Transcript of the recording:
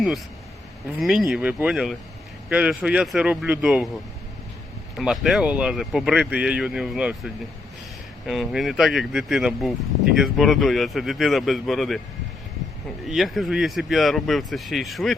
Мінус в мені, ви поняли? Каже, що я це роблю довго. Матео лазе, побритий, я його не узнав сьогодні. Він і так, як дитина був, тільки з бородою, а це дитина без бороди. Я кажу, якщо б я робив це ще й швидко,